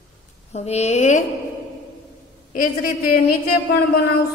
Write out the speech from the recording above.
હવે એ જ રીતે નીચે પણ બનાવશું.